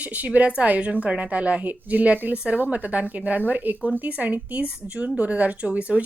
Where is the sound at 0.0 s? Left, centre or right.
Right.